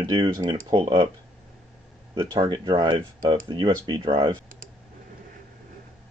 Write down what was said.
Do is I'm going to pull up the target drive of the USB drive.